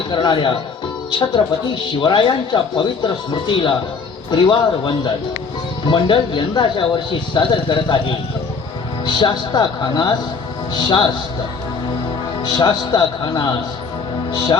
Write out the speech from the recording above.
करणाऱ्या छत्रपती शिवरायांच्या पवित्र स्मृतीला त्रिवार वंदन. मंडळ यंदाच्या वर्षी सादर करत आहे शास्ता खानास शास्त, शास्ता खानास.